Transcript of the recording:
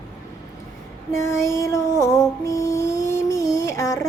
ในโลกนี้มีอะไร